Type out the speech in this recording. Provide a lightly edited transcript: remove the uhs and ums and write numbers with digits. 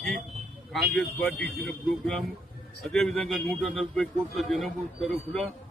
Congress party ఇచ్చిన programme, అదేవిధంగా 140 కోట్ల జనము తరఫున.